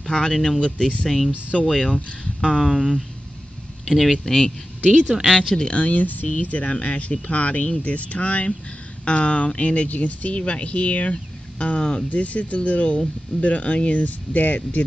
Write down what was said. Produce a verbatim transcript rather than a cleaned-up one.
Potting them with the same soil um, and everything. These are actually onion seeds that I'm actually potting this time. Um, and as you can see right here, uh, this is the little bit of onions that did.